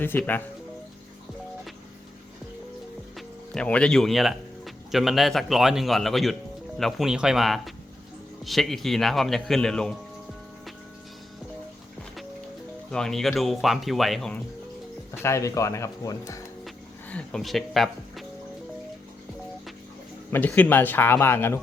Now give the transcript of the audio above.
ที่ 10นะ เนี่ยผมก็จะอยู่อย่างเงี้ยแหละ จนมันได้สัก100ก่อนแล้วก็หยุด แล้วพรุ่งนี้ค่อยมา เช็คอีกทีนะว่ามันจะขึ้นหรือลง ระหว่างนี้ก็ดูความพลิ้วไหวของ ตะไคร่ไปก่อนนะครับทุกคน ผมเช็คแป๊บ มันจะขึ้นมาช้ามากนะทุก